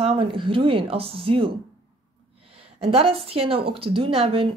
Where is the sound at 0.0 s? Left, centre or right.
Right.